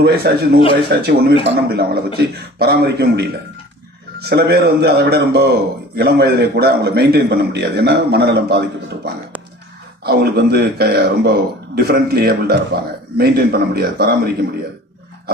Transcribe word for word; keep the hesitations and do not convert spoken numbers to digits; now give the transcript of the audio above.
வயசாச்சு, நூறு வயசாச்சு, ஒண்ணுமே பண்ண முடியல, அவங்கள வச்சு பராமரிக்க முடியல. சில பேர் வந்து அதை விட ரொம்ப இளம் வயதிலே கூட அவங்கள மெயின்டைன் பண்ண முடியாது. ஏன்னா மனநலம் பாதிக்கப்பட்டிருப்பாங்க. அவங்களுக்கு வந்து க ரொம்ப டிஃப்ரெண்ட்லி ஏபிள்டாக இருப்பாங்க, மெயின்டைன் பண்ண முடியாது, பராமரிக்க முடியாது.